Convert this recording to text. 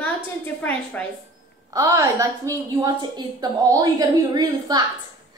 Mountain to French fries. Oh, that means you want to eat them all? You're gonna be really fat.